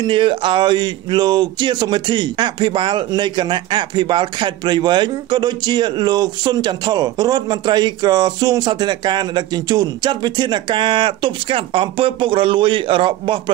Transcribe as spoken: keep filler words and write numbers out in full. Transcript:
នាវឲ្យលោកជាសុមេធី អភិបាលនៃគណៈអភិបាលខេត្តព្រៃវែង ក៏ដូចជាលោកសុនចន្ទថុល រដ្ឋមន្ត្រីក្រសួងសាធារណការនិងដឹកជញ្ជូន ចាត់វិធានការទប់ស្កាត់អំពើពុករលួយរបស់